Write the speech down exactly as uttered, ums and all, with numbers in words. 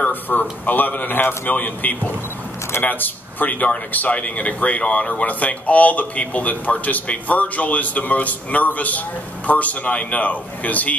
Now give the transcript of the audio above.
For eleven and a half million people, and that's pretty darn exciting and a great honor. I want to thank all the people that participate. Virgil is the most nervous person I know because he